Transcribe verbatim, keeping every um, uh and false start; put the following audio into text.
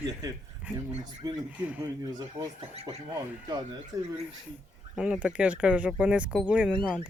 Я йому на спину кинув, він його за хвоста поймав і тягне, а цей верещить. Ну таке, я ж кажу, щоб вони скобли, не треба.